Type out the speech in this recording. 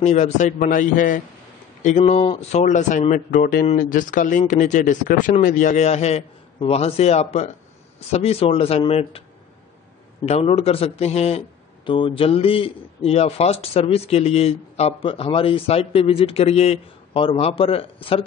अपनी वेबसाइट बनाई है ignousolvedassignment.in, जिसका लिंक नीचे डिस्क्रिप्शन में दिया गया है। वहां से आप सभी solved assignment download कर सकते हैं। तो जल्दी या फास्ट सर्विस के लिए आप हमारी साइट पे विजिट करिए और वहां पर सर्च।